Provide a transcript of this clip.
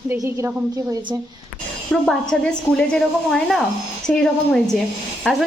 দেখি কীরকম কী হয়েছে। পুরো বাচ্চাদের স্কুলে যেরকম হয় না, সেই রকম হয়েছে। আসলে।